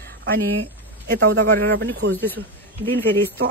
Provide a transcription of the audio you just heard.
अनि यताउता गरेर पनि खोज्दैछु। दिन फेरि यस्तो।